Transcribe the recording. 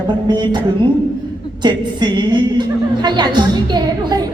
มันมีถึง7สี ขยันร้องลิเกด้วย